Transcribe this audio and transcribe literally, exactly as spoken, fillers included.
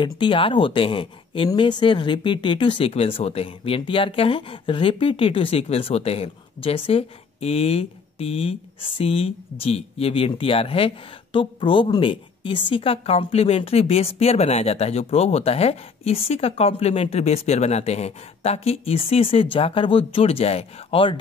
N T R होते हैं इनमें से रिपीटेटिव सीक्वेंस होते हैं। V N T R क्या है? रिपीटेटिव सीक्वेंस होते हैं, जैसे A T C जी, ये V N T R है। तो प्रोब में इसी का complementary base pair बनाया जाता है। जो प्रोब होता है इसी का complementary base pair बनाते हैं ताकि इसी से जाकर वो जुड़ जाए और।